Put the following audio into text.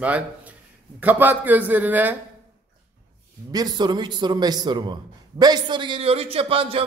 Kapat gözlerine. Bir soru mu, üç soru mu, beş soru mu? Beş soru geliyor. Üç yapan.